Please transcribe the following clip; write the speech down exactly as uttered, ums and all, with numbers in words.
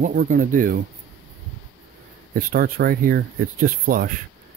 What we're gonna do, it starts right here. It's just flush.